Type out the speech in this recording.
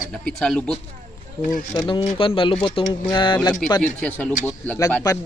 Dapit sa lubot. Oh, kanang kuan ba lubot tong mga lagpad. Dapit yun siya sa lubot, lagpad. Lagpad.